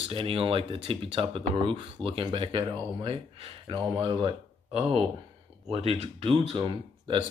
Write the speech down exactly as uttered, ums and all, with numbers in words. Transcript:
Standing on like the tippy top of the roof, looking back at All Might, and All Might was like, oh, what did you do to him? That's